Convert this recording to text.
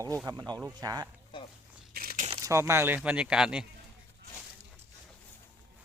อกลูกครับมันออกลูกช้า ชอบมากเลยบรรยากาศนี่